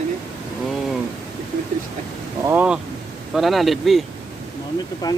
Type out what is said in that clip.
อ๋อ ตอนนั้นน่ะเด็ดพี่ หมอนไม่ตะปัง.